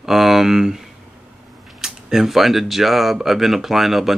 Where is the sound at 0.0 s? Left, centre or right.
Centre.